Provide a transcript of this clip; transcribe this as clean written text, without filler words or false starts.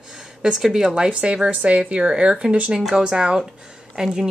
This could be a lifesaver, say if your air conditioning goes out and you